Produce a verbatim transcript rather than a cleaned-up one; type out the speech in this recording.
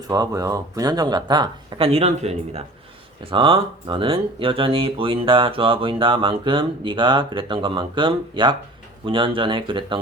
좋아 보여. 구 년 전 같아. 약간 이런 표현입니다. 그래서 너는 여전히 보인다, 좋아 보인다 만큼 네가 그랬던 것만큼 약 구 년 전에 그랬던.